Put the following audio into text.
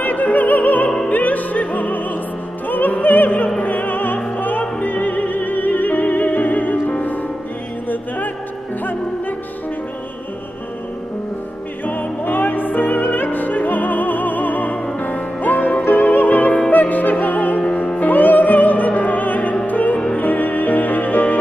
Grew ambitious to have your care for me. In that connection, you're my selection, all affection for all the time to be.